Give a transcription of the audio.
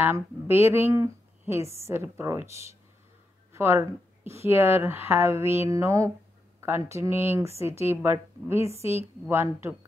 Bearing his reproach. For here have we no continuing city, but we seek one to